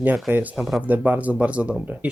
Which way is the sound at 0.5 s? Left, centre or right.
Centre.